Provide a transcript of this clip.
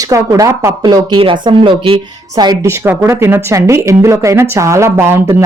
గా కూడా పప్పులోకి, రసంలోకి సైడ్ డిష్ గా కూడా తినొచ్చండి. ఎందులోకైనా చాలా బాగుంటుంది.